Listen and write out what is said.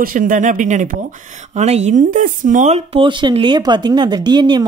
Portion தானே அப்படின்னு நினைப்போம். ஆனால் இந்த ஸ்மால் போர்ஷன்லேயே பார்த்தீங்கன்னா அந்த டிஎன்ஏ.